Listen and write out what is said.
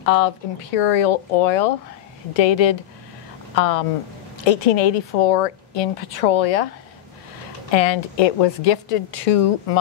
Of Imperial Oil, dated 1884 in Petrolia, and it was gifted to